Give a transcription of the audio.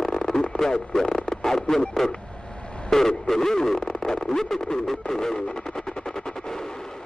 и счастья, а тем, кто Вселенной, космических достижений.